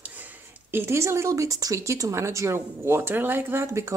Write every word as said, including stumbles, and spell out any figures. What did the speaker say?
It is a little bit tricky to manage your water like that because